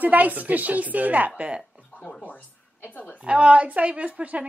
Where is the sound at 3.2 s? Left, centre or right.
Right.